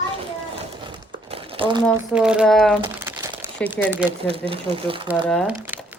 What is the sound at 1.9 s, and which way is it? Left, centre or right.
Speech, centre.